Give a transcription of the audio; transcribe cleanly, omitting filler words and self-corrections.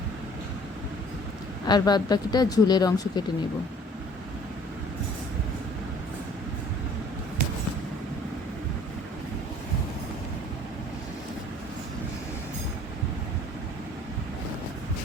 আর বাদ বাকিটা ঝুলের অংশ কেটে নেব।